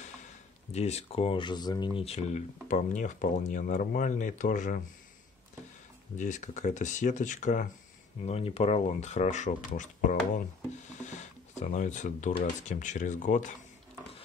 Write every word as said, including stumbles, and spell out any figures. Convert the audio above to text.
Здесь кожезаменитель по мне вполне нормальный тоже. Здесь какая-то сеточка, но не поролон. Это хорошо, потому что поролон становится дурацким через год.